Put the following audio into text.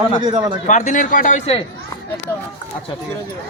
ফারদিনের কয়টা হয়েছে? আচ্ছা, ঠিক আছে।